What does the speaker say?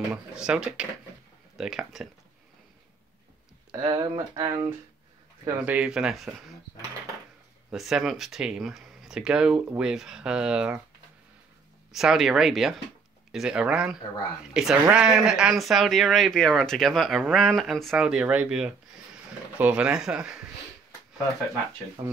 Celtic, their captain. And it's going to be Vanessa, the seventh team, to go with her Saudi Arabia. Is it Iran? Iran. It's Iran and Saudi Arabia are together. Iran and Saudi Arabia for Vanessa. Perfect matching.